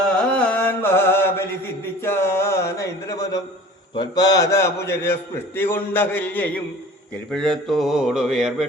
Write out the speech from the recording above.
Mahabali സിദ്ധിച്ചാന ഇന്ദ്രപദം ത്വൽപാദാപുജര സ്പൃഷ്ടി കൊണ്ടഹല്യയും കിൽപ്പിഴത്തോട് വേർപെട്ടു.